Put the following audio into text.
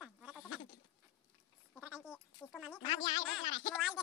भाग गया है, रोज बुला रहा है।